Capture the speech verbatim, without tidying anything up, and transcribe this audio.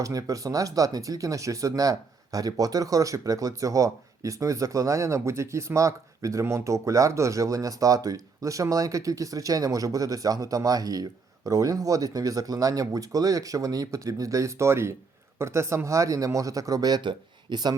Кожний персонаж здатний тільки на щось одне. Гаррі Поттер — хороший приклад цього. Існують заклинання на будь-який смак, від ремонту окуляр до оживлення статуй. Лише маленька кількість речей не може бути досягнута магією. Роулінг вводить нові заклинання будь-коли, якщо вони їй потрібні для історії. Проте сам Гаррі не може так робити. І саме